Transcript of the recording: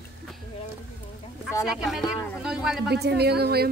Así hay que medirlo, no, igual le van a Bichas, miren los hoyos.